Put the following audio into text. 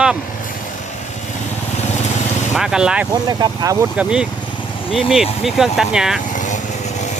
อม มากันหลายคนเลยครับ อาวุธก็มี มีดมีเครื่องตัดหญ้า